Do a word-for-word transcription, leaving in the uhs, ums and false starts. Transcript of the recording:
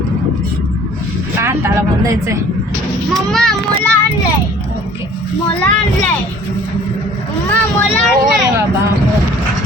का हाताला बांधायचंय? मम्मा, मला आणलंय. ओके. मला आणलंय मम्मा, मला हो रे आणलंय. बाबा, हो.